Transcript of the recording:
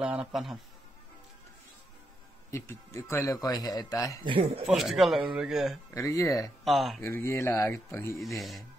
Langa na pan ham? Ipi, koi le koi he tai? Portugal le Uruguay. Uruguay. Uruguay langa kipang hi de.